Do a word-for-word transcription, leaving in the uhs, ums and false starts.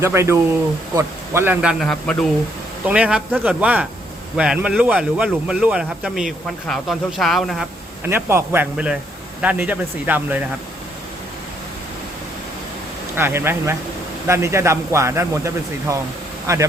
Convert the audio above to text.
จะไปดูกดวัดแรงดันนะครับ มาดูตรงนี้ครับ ถ้าเกิดว่าแหวนมันรั่วหรือว่าหลุมมันรั่วนะครับ จะมีควันขาวตอนเช้าๆนะครับ อันนี้ปอกแหว่งไปเลย ด้านนี้จะเป็นสีดำเลยนะครับ อ่าเห็นไหมเห็นไหมด้านนี้จะดำกว่า ด้านบนจะเป็นสีทอง อ่าเดี๋ยว